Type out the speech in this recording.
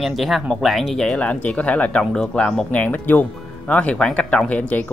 Anh chị ha, một lạng như vậy là anh chị có thể là trồng được là 1.000 mét vuông. Đó thì khoảng cách trồng thì anh chị.